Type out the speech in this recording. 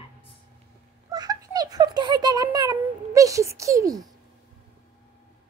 Well, how can I prove to her that I'm not a vicious kitty?